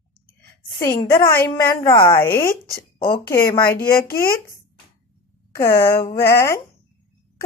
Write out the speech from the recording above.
Sing the rhyme and write. Okay, my dear kids. Curve and